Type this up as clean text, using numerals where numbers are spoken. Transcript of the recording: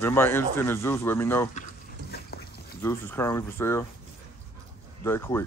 If anybody interested in Zeus, let me know. Zeus is currently for sale. That quick.